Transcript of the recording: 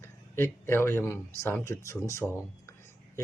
XLM 3.02.